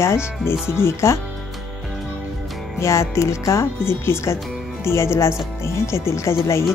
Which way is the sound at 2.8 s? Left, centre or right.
Left.